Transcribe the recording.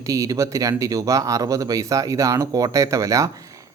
122 രൂപ 60 പൈസ. ഇതാണ് കോട്ടയത്തെ വില.